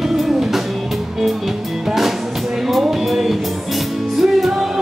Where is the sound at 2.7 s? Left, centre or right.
Centre.